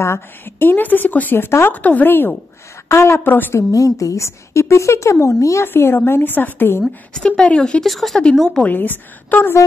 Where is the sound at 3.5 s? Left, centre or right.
Left.